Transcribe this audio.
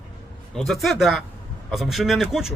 Ну за це да. А за машину я не хочу.